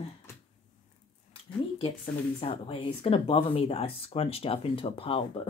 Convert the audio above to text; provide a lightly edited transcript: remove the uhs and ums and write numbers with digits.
Let me get some of these out of the way. It's going to bother me that I scrunched it up into a pile, but